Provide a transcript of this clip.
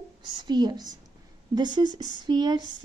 Spheres. This is sphere.